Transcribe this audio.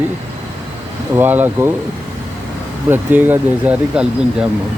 వాళ్ళకు ప్రత్యేక దేశాన్ని కల్పించాము.